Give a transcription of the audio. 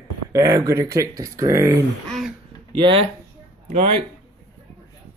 I'm gonna click the screen. Yeah? Right?